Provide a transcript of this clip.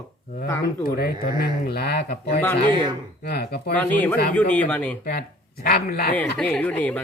เออ มันตัวใดตัวหนึ่งละกับปล่อย บ้านนี้ สามเออกับปล่อย บ้านนี้มันอยู่นี่บ้านนี้ 83ละ นี่อยู่นี่